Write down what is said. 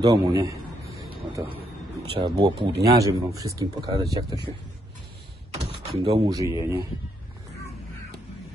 Domu, nie? No to trzeba było pół dnia, żeby wam wszystkim pokazać, jak to się w tym domu żyje, nie?